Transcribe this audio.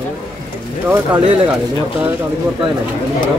കളിയല്ലേ, കളിയിൽ പുറത്താ, കളിക്ക് പുറത്തായല്ലേ.